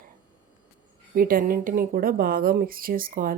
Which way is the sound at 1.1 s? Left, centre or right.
Right.